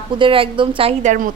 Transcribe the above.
আপুদের একদম চাহিদার মতো।